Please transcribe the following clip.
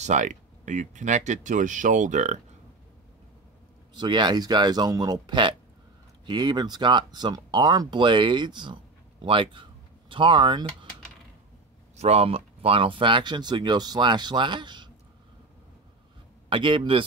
Sight. You connect it to his shoulder. So yeah, he's got his own little pet. He even's got some arm blades, like Tarn from Final Faction, so you can go slash slash. I gave him this